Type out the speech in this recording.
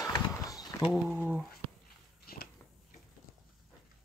So.